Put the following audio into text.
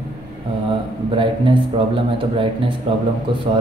Brightness problem है तो brightness problem को सॉल्व।